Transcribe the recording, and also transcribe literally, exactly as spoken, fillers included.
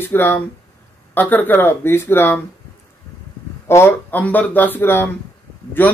ग्राम, अकरकरा बीस ग्राम और अंबर दस ग्राम।